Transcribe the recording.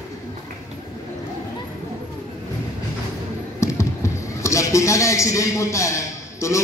जब पिता का एक्सीडेंट होता है तो लोग।